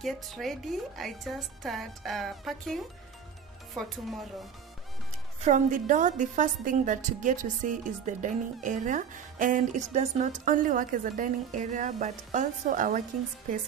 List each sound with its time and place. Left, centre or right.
0.0 s a woman's voice: centre
5.4 s a woman's voice: centre